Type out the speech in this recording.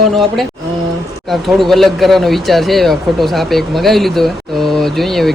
આપણે કાંઈક થોડુંક અલગ કરવાનો વિચાર છે. ખોટો સાપ એક મગાવી લીધો હોય તો જોઈએ હવે.